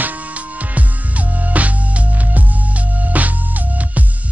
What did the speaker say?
(no speech)